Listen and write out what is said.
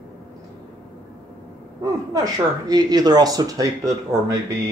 Not sure. Either also tape it or maybe